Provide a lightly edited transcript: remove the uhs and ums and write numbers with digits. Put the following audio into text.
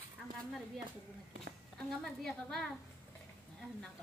আঙ্গ আম্মার বিয়া করবো নাকি? আঙ্গ আম্মার বিয়া করবা? না।